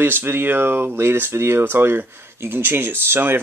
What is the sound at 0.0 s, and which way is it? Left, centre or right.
Speech, right.